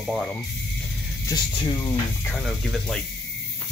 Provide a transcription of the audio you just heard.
Bottom, just to kind of give it like